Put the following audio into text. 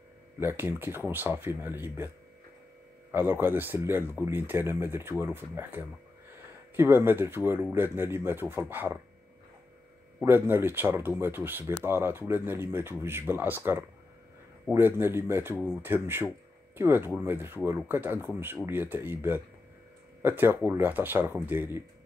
لكن كي تكون صافي مع العباد. هذاك هذا السلال تقول لي انت أنا ما درت والو في المحكمة، كيف ما درت والو؟ ولادنا اللي ماتوا في البحر، ولادنا اللي تشردوا ماتوا في السبيطارات، ولادنا اللي ماتوا في جبل عسكر، ولادنا اللي ماتوا وتهمشوا، كيف تقول ما درت والو؟ كانت عندكم مسؤولية تاع عباد، اتقوا الله تاع راكم دايرين.